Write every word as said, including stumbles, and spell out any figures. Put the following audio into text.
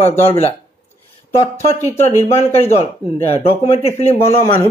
দলবিলাক, তথ্যচিত্ৰ নিৰ্মাণকাৰী দল, ডকুমেণ্টাৰী ফিল্ম বনোৱা মানুহ।